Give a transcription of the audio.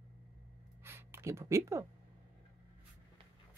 Pipo, pipo.